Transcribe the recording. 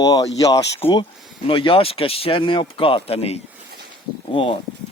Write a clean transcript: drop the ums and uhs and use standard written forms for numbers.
Яшку, але Яшка ще не обкатаний. От.